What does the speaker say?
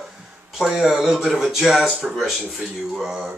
Play a little bit of a jazz progression for you.